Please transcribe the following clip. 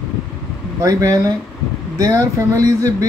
भाई बहन है। Their family is a big.